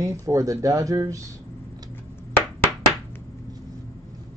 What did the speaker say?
For the Dodgers.